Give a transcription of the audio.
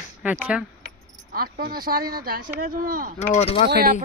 अच्छा। ऑटो ने सारी ने ध्यान से दे दूंगा। और वा खड़ी।